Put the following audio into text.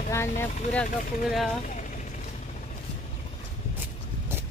बागान है पूरा का पूरा।